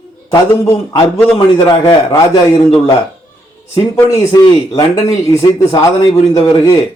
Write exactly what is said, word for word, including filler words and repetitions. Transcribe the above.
ததும்பும் அற்புத மனிதராக ராஜா இருந்துள்ளார். சிம்பனி இசையை லண்டனில் இசைத்து சாதனை புரிந்த பிறகு.